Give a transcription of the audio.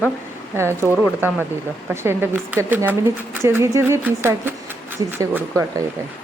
ചോറ് കൊടുത്താൽ മതിയല്ലോ. പക്ഷേ എന്റെ ബിസ്ക്കറ്റ് ഞാൻ പിന്നെ ചെറിയ ചെറിയ പീസാക്കി ചിരിച്ച് കൊടുക്കുക കേട്ടോ ഇത്.